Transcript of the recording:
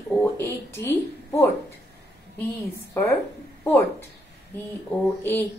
B-O-A-T, boat. B is for boat. B-O-A-T.